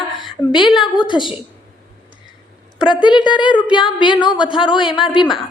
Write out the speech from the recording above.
2 લાગુ થશે. પ્રતિ લીટરે રૂપિયા 2નો વધારો એમઆરપીમાં.